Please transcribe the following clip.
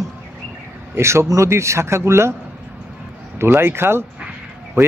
এসব নদীর শাখাগুলা ধোলাইখাল হয়ে।